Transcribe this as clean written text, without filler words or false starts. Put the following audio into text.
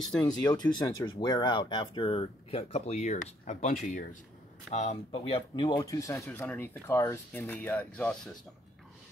These things, the O2 sensors wear out after a couple of years, a bunch of years. But we have new O2 sensors underneath the cars in the exhaust system.